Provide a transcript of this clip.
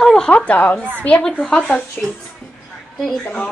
All the hot dogs. We have like the hot dog treats. Didn't eat them all.